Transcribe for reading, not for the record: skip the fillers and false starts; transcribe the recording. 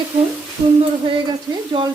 দেখুন সুন্দর হয়ে গেছে, জল।